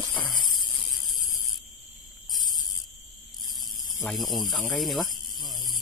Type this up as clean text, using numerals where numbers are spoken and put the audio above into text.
Lain udang kayak inilah.